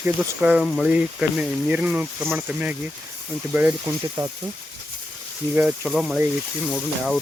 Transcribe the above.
ದಿವ್ಸಕ್ಕೆ ಮಳೆ ಕಮ್ಮಿ, ನೀರಿನ ಪ್ರಮಾಣ ಕಮ್ಮಿ ಆಗಿ ಅಂತ ಬೆಳೆದು ಕುಂಠಿತ ಆತು. ಈಗ ಚಲೋ ಮಳೆ ಐತಿ, ನೋಡೋಣ ಯಾವ.